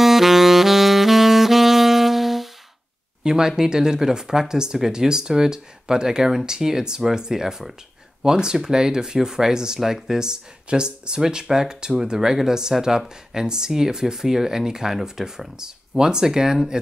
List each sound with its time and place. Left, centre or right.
0.0 s saxophone: centre
3.3 s speech: centre